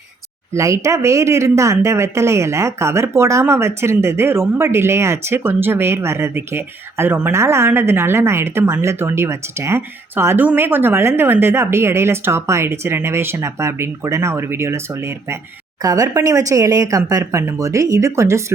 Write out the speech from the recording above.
லைட்டாக வேர் இருந்த அந்த வெத்தலை இலை கவர் போடாமல் வச்சுருந்தது ரொம்ப டிலே ஆச்சு கொஞ்சம் வேர் வர்றதுக்கே. அது ரொம்ப நாள் ஆனதுனால நான் எடுத்து மண்ணில் தோண்டி வச்சுட்டேன். ஸோ அதுவுமே கொஞ்சம் வளர்ந்து வந்தது, அப்படியே இடையில ஸ்டாப் ஆகிடுச்சு ரெனோவேஷன் அப்போ அப்படின்னு கூட நான் ஒரு வீடியோவில் சொல்லியிருப்பேன். கவர் பண்ணி வச்ச இலையை கம்பேர் பண்ணும்போது இது கொஞ்சம் ஸ்லோ.